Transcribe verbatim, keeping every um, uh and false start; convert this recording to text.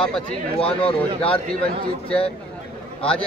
પછી યુવાનો રોજગારથી વંચિત છે. આજે.